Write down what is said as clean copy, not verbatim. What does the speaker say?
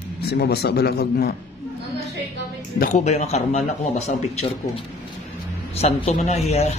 Si mabasa bala kag ma. Dako ba yung karma na kung mabasa ang picture ko. Santo man na hiya.